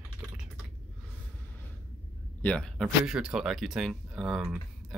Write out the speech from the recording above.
Double check. Yeah, I'm pretty sure it's called Accutane.